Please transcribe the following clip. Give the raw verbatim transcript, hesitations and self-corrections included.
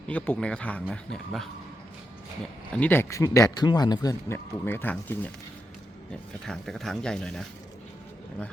นี่ก็ปลูกในกระถางนะเนี่ยเห็นปะ เนี่ยอันนี้แดดแดดครึ่งวันนะเพื่อนเนี่ยปลูกในกระถางจริงเนี่ย เนี่ยกระถางแต่กระถางใหญ่หน่อยนะ เห็นไหม